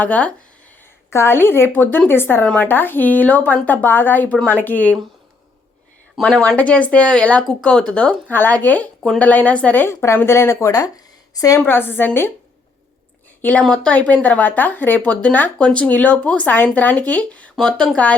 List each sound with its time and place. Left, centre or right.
0.0 s speech: left
0.8 s a woman's voice: left
6.1 s speech: centre
8.3 s speech: left
9.8 s a woman's voice: left
11.6 s a woman's voice: left
13.4 s speech: left
17.6 s speech: centre